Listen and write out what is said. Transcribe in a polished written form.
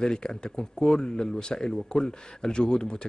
ذلك أن تكون كل الوسائل وكل الجهود.